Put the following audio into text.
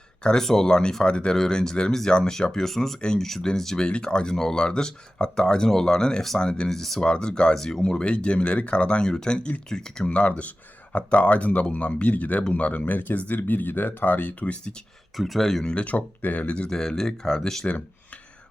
Karesoğullarını ifade eder öğrencilerimiz, yanlış yapıyorsunuz. En güçlü denizci beylik Aydınoğulları'dır. Hatta Aydınoğulları'nın efsane denizcisi vardır. Gazi Umur Bey gemileri karadan yürüten ilk Türk hükümdardır. Hatta Aydın'da bulunan Birgi de bunların merkezidir. Birgi de tarihi, turistik, kültürel yönüyle çok değerlidir değerli kardeşlerim.